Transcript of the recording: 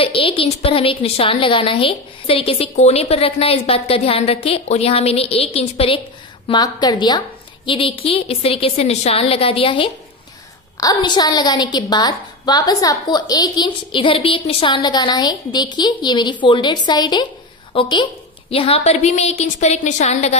1 inch पर हमें एक निशान लगाना है। इस तरीके से कोने पर रखना है, इस बात का ध्यान रखें। और यहाँ मैंने 1 इंच पर एक मार्क कर दिया। ये देखिए इस तरीके से निशान लगा दिया है। अब निशान लगाने के बाद वापस आपको 1 इंच इधर भी एक निशान लगाना है। देखिए ये मेरी फोल्डेड साइड है। ओके, यहाँ पर भी मैं 1 इंच पर एक निशान लगा।